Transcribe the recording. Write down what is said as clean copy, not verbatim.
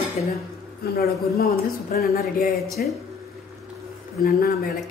இல்லை, நம்மளோட குருமா வந்து சூப்பராக நல்லா ரெடி ஆயாச்சு. இது நல்லா நம்ம இறக்கி.